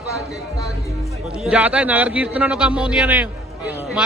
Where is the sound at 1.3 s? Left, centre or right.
Centre.